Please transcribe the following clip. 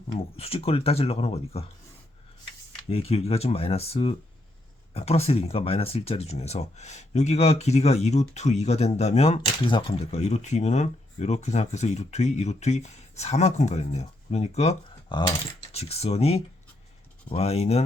뭐 수직거리를 따지려고 하는 거니까 얘 기울기가 지금 마이너스, 아, 플러스 1이니까 마이너스 1짜리 중에서 여기가 길이가 2루트 2가 된다면 어떻게 생각하면 될까요? 2루트 2면은 이렇게 생각해서 2루트 2, 2루트 2, 4만큼 가겠네요. 그러니까 아, 직선이 y는